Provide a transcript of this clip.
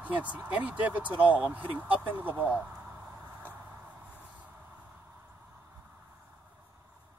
Can't see any divots at all. I'm hitting up into the ball.